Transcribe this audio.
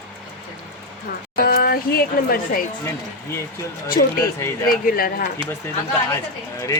हां, ही एक number size. नाही, ही ॲक्च्युअल छोटी, साईज. रेग्युलर, हां. ही बसते तुमका आज रेट.